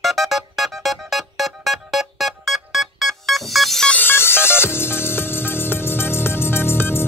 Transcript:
(no speech)